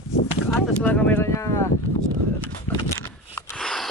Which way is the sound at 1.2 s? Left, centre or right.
Left.